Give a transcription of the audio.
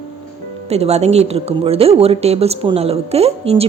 இப்போ இது வதங்கிட்டு இருக்கும் பொழுது 1 டேபிள் ஸ்பூன் அளவுக்கு இஞ்சி